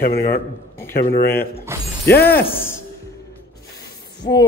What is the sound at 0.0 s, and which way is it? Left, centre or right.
Speech, left.